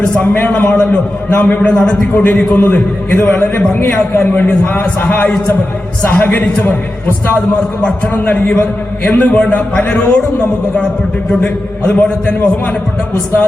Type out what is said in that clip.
സമ്മേളനമാണല്ലോ നാം ഇവിടെ നടത്തിക്കൊണ്ടിരിക്കുന്നത്. ഇത് വളരെ ഭംഗിയാക്കാൻ വേണ്ടി സഹായിച്ചവർ, സഹകരിച്ചവർ, ഉസ്താദ്മാർക്ക് ഭക്ഷണം നൽകിയവർ എന്ന് വേണ്ട പലരോടും നമുക്ക് കടപ്പെട്ടിട്ടുണ്ട്. അതുപോലെ തന്നെ ബഹുമാനപ്പെട്ട ഉസ്താദ്.